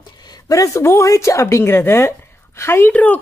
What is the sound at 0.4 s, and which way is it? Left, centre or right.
Speech, left.